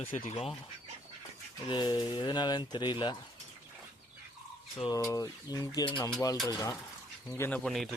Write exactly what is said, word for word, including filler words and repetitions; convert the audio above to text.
சேர்த்திக்கும். இது எதனாலன்னு தெரியல. ஸோ இங்கே நம்ம ஆள் இருக்கான். இங்கே என்ன பண்ணிகிட்டு?